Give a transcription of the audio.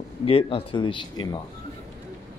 Geht natürlich immer.